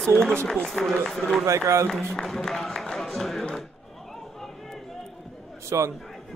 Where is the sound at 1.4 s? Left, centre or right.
Right.